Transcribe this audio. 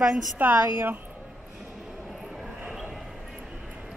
Lunch tayo.